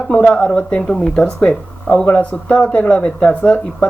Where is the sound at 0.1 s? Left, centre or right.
Centre.